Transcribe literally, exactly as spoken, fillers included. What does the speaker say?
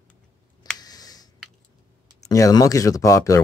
Yeah, the monkeys were the popular